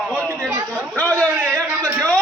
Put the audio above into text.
જાઓ, જાઓ, એક નંબર છે હો.